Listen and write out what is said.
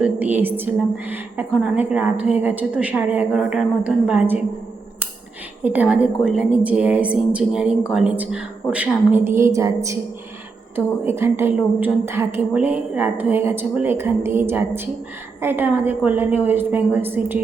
দিয়ে এসেছিলাম। এখন অনেক রাত হয়ে গেছে, তো 11:30টার মতন বাজে। এটা আমাদের কল্যাণী JIS engineering college, ওর সামনে দিয়েই যাচ্ছি। তো এখানটায় লোকজন থাকে বলে রাত হয়ে গেছে বলে এখান দিয়েই যাচ্ছি। আর এটা আমাদের কল্যাণী ওয়েস্ট বেঙ্গল সিটি।